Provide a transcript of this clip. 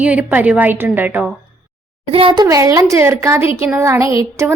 ഈ ഒരു പരുവായിട്ടുണ്ട് കേട്ടോ. ഇതിനകത്ത് വെള്ളം ചേർക്കാതിരിക്കുന്നതാണ് ഏറ്റവും